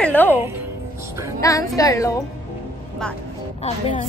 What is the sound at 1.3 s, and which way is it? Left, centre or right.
Speech, centre.